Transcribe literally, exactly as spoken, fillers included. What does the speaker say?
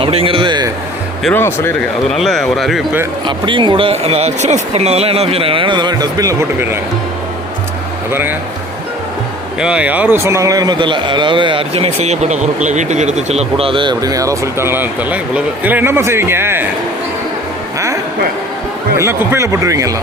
அப்படிங்கிறது நிர்வாகம் சொல்லியிருக்கு. அது நல்ல ஒரு அறிவிப்பு. அப்படியும் கூட அந்த அர்ச்சனை பண்ணதெல்லாம் என்ன செய்கிறாங்கன்னா, இந்த மாதிரி டஸ்ட்பினில் போட்டு போயிடுறாங்க. அது பாருங்க. ஏன்னா யாரும் சொன்னாங்களே நம்ம தெரியல. அதாவது அர்ச்சனை செய்யப்பட்ட பொருட்களை வீட்டுக்கு எடுத்து செல்லக்கூடாது அப்படின்னு யாரோ சொல்லிட்டாங்களான்னு தெரியல. இவ்வளவு இதில் என்னம்மா செய்வீங்க? ஆ, எல்லாம் குப்பையில் போட்டுருவீங்க எல்லாம்.